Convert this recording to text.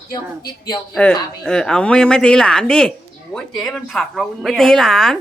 เดียวนิดเดียว เออ เออ เอาไม่ตีหลานดิ โอ้ยเจ๊มันผลักเราเนี่ย ไม่ตีหลาน